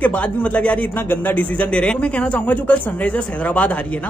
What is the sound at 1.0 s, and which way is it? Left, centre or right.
A man's voice, left.